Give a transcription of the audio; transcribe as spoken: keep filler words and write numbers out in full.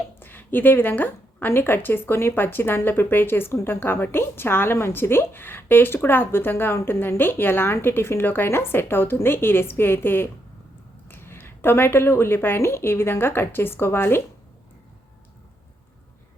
ఇదే విధంగా అన్నీ కట్ చేసుకొని పచ్చి దాంట్లో ప్రిపేర్ చేసుకుంటాం కాబట్టి చాలా మంచిది. టేస్ట్ కూడా అద్భుతంగా ఉంటుందండి. ఎలాంటి టిఫిన్లోకైనా సెట్ అవుతుంది ఈ రెసిపీ అయితే. టొమాటోలు, ఉల్లిపాయని ఈ విధంగా కట్ చేసుకోవాలి.